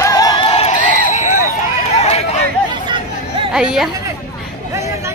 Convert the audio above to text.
Aiya.